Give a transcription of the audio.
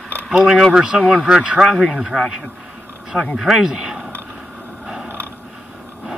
Pulling over someone for a traffic infraction. It's fucking crazy.